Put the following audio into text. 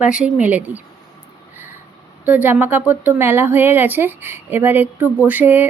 পাশেই মেলে দিই। তো জামা কাপড় তো মেলা হয়ে গেছে, এবার একটু বসে।